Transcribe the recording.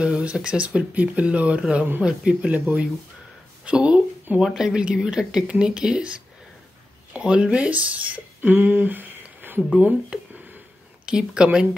successful people or people above you. So what I will give you the technique is, always don't keep comment.